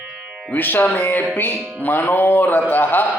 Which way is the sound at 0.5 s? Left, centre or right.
Left.